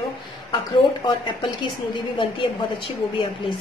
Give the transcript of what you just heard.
हो। अखरोट और एप्पल की स्मूदी भी बनती है बहुत अच्छी, वो भी आप ले सकते।